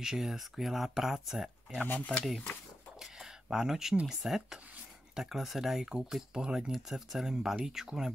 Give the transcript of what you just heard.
Takže skvělá práce. Já mám tady vánoční set, takhle se dají koupit pohlednice v celém balíčku.